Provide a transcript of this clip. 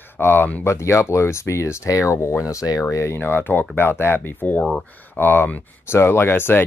But the upload speed is terrible in this area. You know, I talked about that before. So like I said,